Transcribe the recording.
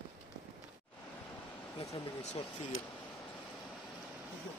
Look, I'm making short video.